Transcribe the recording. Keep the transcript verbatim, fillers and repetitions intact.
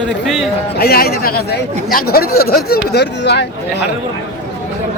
এই যে, এই যে টাকা চাই। এক ধরে দিও, ধরে দিও, ধরে দিও, আয়।